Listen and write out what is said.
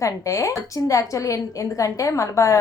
అంటే వచ్చింది యాక్చువల్లీ ఎందుకంటే మలబార్.